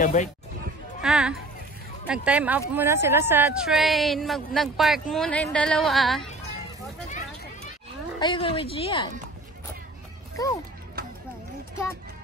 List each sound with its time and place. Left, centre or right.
0.0 s speech: left
1.0 s speech: centre
7.1 s a sound: centre
8.2 s speech: centre
10.3 s speech: centre
11.0 s a sound: right